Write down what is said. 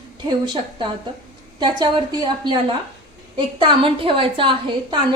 ठेवू शकतात. त्याच्यावरती आपल्याला एक तामण ठेवायचं आहे. तांदूळ.